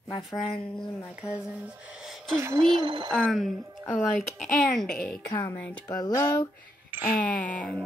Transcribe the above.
My friends, my cousins. Just leave a like and a comment below, and.